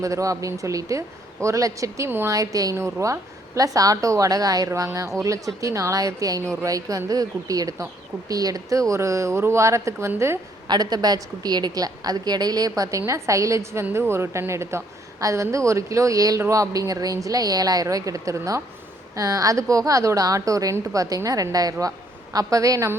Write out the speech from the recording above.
ரூபா அப்படின்னு சொல்லிட்டு 1,03,500 ரூவா ப்ளஸ் ஆட்டோ வாடகை 1000 ரூபாங்க. 1,04,500 ரூவாய்க்கு வந்து குட்டி எடுத்தோம். குட்டி எடுத்து ஒரு வாரத்துக்கு வந்து அடுத்த பேட்ச் குட்டி எடுக்கல. அதுக்கு இடையிலேயே பார்த்திங்கன்னா சைலேஜ் வந்து 1 டன் எடுத்தோம். அது வந்து 1 கிலோ 7 ரூபா அப்படிங்கிற ரேஞ்சில் 7,000 ரூபாய்க்கு எடுத்திருந்தோம். அது போக அதோட ஆட்டோ ரெண்ட் பார்த்திங்கன்னா 2,000 ரூபா. அப்போவே நம்ம.